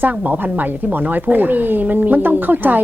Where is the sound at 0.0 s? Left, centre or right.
Right.